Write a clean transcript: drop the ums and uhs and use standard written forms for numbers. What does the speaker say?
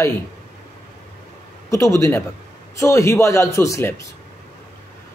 Qutubuddin Aibak. So he was also slaves.